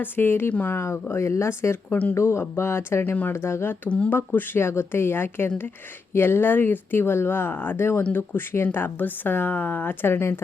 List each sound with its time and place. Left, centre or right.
0.0 s speech: left
1.0 s speech: left
3.8 s speech: left
4.1 s speech: left